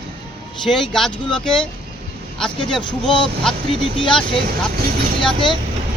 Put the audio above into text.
সেই গাছগুলোকে আজকে যে শুভ ভ্রাতৃদ্বিতীয়া, সেই ভ্রাতৃদ্বিতীয়াতে।